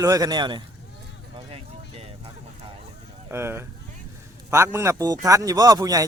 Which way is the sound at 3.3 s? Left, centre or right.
Centre.